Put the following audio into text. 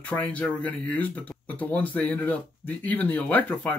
trains they were going to use, but the ones they ended up, even the electrified